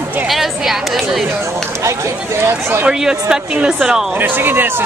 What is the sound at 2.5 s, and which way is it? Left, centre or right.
Speech, right.